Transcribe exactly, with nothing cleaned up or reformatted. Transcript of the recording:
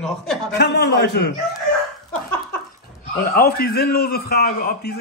Noch. Ja, Come on, Leute! Und auf die sinnlose Frage, ob diese